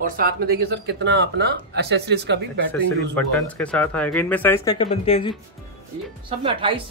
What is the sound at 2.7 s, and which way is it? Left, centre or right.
Speech, centre.